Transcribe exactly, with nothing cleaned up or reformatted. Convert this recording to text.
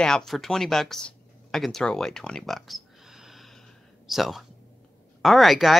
Out for twenty bucks. I can throw away twenty bucks. So, all right, guys.